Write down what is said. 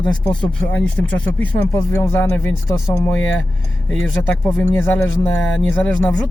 Sposób ani z tym czasopismem powiązane, więc to są moje, że tak powiem, niezależna wrzutka.